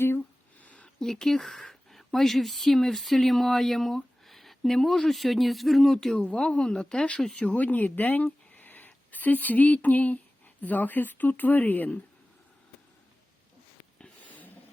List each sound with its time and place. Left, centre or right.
0.2 s a sound: left
0.9 s a woman's voice: centre
7.2 s speech: centre
7.4 s speech: left